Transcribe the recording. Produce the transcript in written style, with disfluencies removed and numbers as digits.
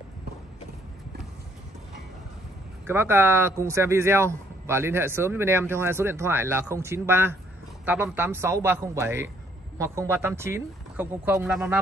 Các bác cùng xem video và liên hệ sớm với bên em trong hai số điện thoại là 093 8586 307 hoặc 0389 000 555.